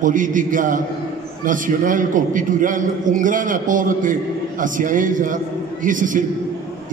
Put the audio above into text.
Política nacional constituirán un gran aporte hacia ella, y ese es el